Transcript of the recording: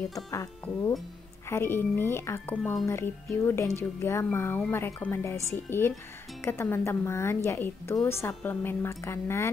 YouTube aku. Hari ini aku mau nge-review dan juga mau merekomendasiin ke teman-teman, yaitu suplemen makanan.